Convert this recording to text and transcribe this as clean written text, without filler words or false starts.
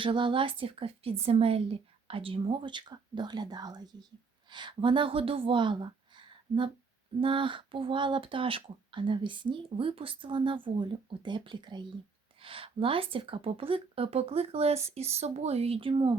Жила ластівка в підземеллі, а Дюймовочка доглядала її. Вона годувала, напувала пташку, а навесні випустила на волю у теплі краї. Ластівка покликала із собою й Дюймовочку.